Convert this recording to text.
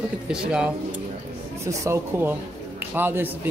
Look at this, y'all. This is so cool. All this.